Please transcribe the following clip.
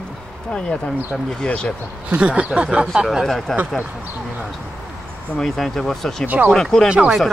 To ja tam nie wierzę. Tak, nieważne. To moim zdaniem to było stocznie, bo Kuroń był w.